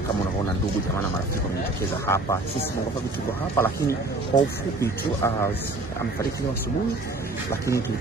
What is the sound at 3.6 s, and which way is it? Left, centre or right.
Speech, centre.